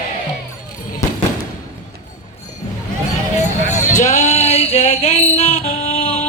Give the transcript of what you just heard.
Jai Jagannath.